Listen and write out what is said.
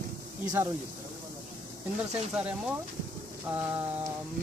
ఈ సార్ వాళ్ళు చెప్పారు. ఇంద్రసేన్ సార్ ఏమో.